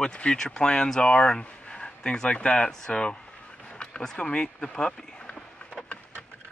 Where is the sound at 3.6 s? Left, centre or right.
Centre.